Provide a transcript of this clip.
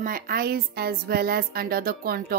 My eyes as well as under the contour.